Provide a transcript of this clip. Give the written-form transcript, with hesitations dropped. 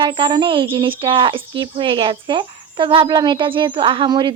কারণে এই জিনিসটা স্কিপ হয়ে গেছে। তো ভাবলাম এটা যেহেতু আহামরি।